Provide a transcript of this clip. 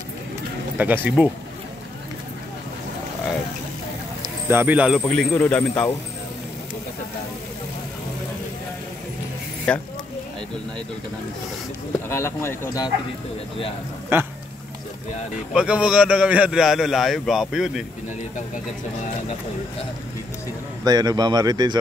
Taga Cebu. Dami, lalo pag linggo, no, daming tao. Bukas at dami. Yeah? Idol na idol ka namin sa basketball. Akala ko nga ikaw dati dito, eh, Adriano. Si Adriano. Pagkamukha na kami ni Adriano, layo, gwapo yun eh. Pinalita ko kagad sa mga anak ko eh. Ah, dito si ano. Tayo nagmamarites.